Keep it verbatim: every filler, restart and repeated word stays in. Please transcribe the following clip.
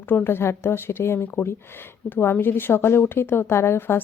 উঠোনটা ঝাড়তে হয়, সেটাই আমি করি। কিন্তু আমি যদি সকালে উঠি তো তার আগে ফার্স্ট।